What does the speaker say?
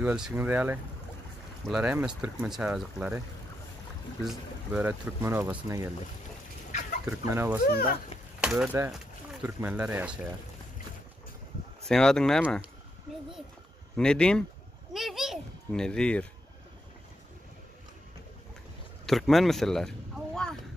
Görüşüňiz ýaly, bular hemmesi Türkmen çagajyklary. Biz böyle Türkmen obasyna geldik. Türkmen obasynda böyle Türkmenler ýaşaýar. Seň adyň näme? Nezir. Nedim? Nezir. Nezir. Türkmen misinler? Hawa.